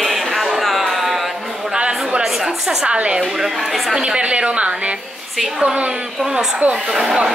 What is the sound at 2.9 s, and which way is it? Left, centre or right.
Speech, right.